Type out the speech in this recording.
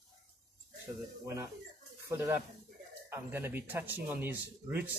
so that when I fill it up, I'm going to be touching on these roots.